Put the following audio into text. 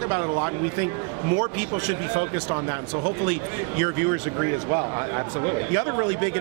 About it a lot, and we think more people should be focused on that. And so hopefully your viewers agree as well. Absolutely. The other really big